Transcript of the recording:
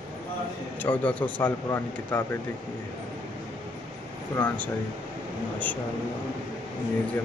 1400 साल पुरानी किताब है, देखिए कुरान शरीफ, माशाअल्लाह। म्यूजियम।